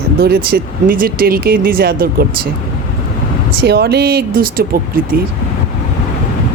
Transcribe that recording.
ধরে সে নিজের টেলকেই নিজে আদর করছে। সে অনেক দুষ্ট প্রকৃতির।